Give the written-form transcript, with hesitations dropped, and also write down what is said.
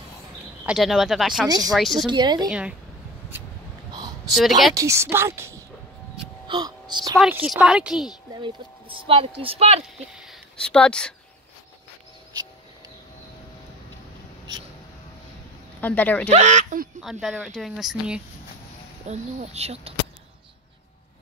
I don't know whether that counts as racism, but you know. Do it again. Sparky, Sparky. Sparky, Sparky. Let me put the Sparky, Sparky. Spuds. I'm better at doing this than you. Oh no, shut up.